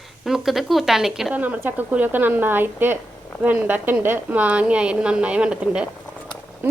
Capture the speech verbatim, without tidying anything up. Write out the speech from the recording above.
നമുക്കിത് കൂട്ടാനിലേക്ക് ഇടാം. നമ്മുടെ ചക്കക്കുരുവൊക്കെ നന്നായിട്ട് വെന്തിട്ടുണ്ട്. മാങ്ങയായാലും നന്നായി വെന്തിട്ടുണ്ട്.